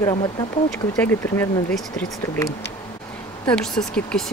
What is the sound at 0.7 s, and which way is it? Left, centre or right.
Speech, centre.